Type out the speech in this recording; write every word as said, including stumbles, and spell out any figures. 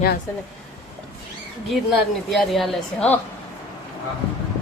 ત્યાં છે ને ગિરનારની તૈયારી હાલે છે. હા.